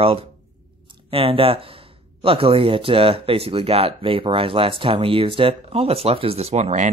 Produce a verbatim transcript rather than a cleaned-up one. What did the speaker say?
And, uh, luckily it, uh, basically got vaporized last time we used it. All that's left is this one random.